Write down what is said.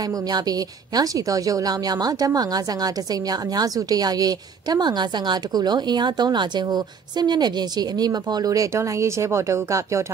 မှုများပြီး ရရှိသောရုပ်အလောင်းများမှာ တပ်မ55တစိမ့်များအများစုတရ၍တပ်မ55တခုလုံးအင်အားသုံးလာခြင်းဟု စစ်မျက်နှာပြင်ရှိအမည်မဖော်လိုတဲ့တော်လှန်ရေးရဲဘော်တအုပ်ကပြောထား။